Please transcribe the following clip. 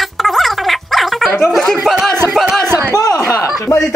Eu não consigo falar essa porra! Mas